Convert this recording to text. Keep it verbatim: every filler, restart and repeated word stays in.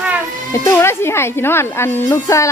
ไอ้ตู้แล้วสิให้ขี้นอนอันลูกชาย.